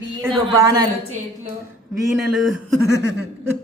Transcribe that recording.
ఇదిగో బాణాలు, చేతులు, వీణలు.